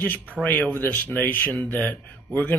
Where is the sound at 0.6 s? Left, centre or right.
Left.